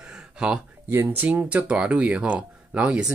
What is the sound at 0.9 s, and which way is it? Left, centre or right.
Mantra, right.